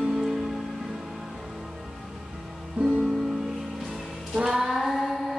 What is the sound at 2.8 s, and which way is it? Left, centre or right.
Music, right.